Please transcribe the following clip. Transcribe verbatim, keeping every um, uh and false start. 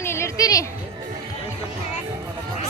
ಇಲ್ಲಿರ್ತೀನಿ.